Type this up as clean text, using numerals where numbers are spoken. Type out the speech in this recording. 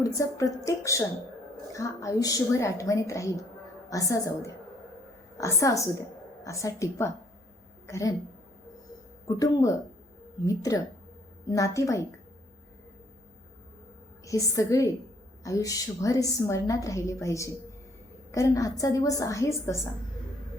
पुढचा प्रत्येक क्षण हा आयुष्यभर आठवणीत राहील असा जाऊ द्या, असा असू द्या, असा टिपा. कारण कुटुंब, मित्र, नातेवाईक हे सगळे आयुष्यभर स्मरणात राहिले पाहिजे, कारण आजचा दिवस आहेच तसा.